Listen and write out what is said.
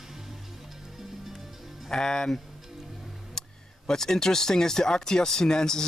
And what's interesting is the Actaea sinensis